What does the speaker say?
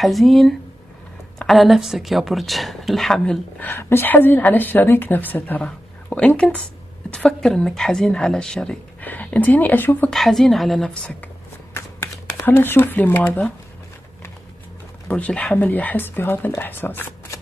حزين على نفسك يا برج الحمل، مش حزين على الشريك نفسه ترى. وإن كنت تفكر إنك حزين على الشريك، أنت هني أشوفك حزين على نفسك. خلينا نشوف لماذا برج الحمل يحس بهذا الإحساس.